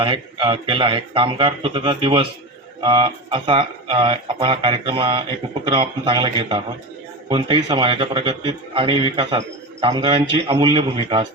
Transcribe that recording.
आहे, केला आहे. कामगार स्वच्छता दिवस असा आपण हा कार्यक्रम, एक उपक्रम आपण चांगला घेत आहोत. कोणत्याही समाजाच्या प्रगतीत आणि विकासात कामगारांची अमूल्य भूमिका असते.